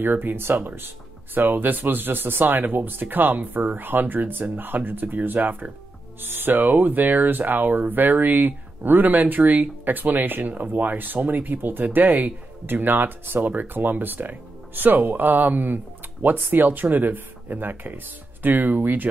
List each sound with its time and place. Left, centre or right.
0.0 s speech: right